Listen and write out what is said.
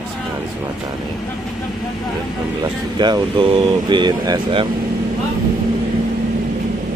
Sekali cuacanya. 16 juga untuk PIN SM.